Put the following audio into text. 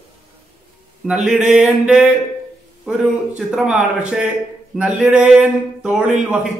നല്ലിടയന്റെ ഒരു ചിത്രമാണ്. പക്ഷേ നല്ലിടയൻ തോളിൽ വഹിച്ച.